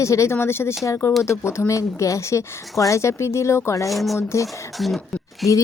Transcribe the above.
সেটাই তোমাদের সাথে শেয়ার করবো। তো প্রথমে গ্যাসে কড়াই চাপিয়ে দিল, কড়াইয়ের মধ্যে দিয়ে।